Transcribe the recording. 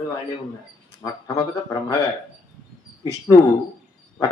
వాళ్ళే ఉన్నారు. మొట్టమొదట బ్రహ్మగారు, విష్ణువు.